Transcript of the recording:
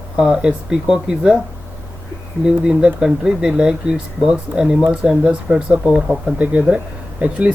Yes, peacock is a live in the country. They like eats bugs, animals and the spreads of our hop ಅಂತ ಕೇಳಿದ್ರೆ actually.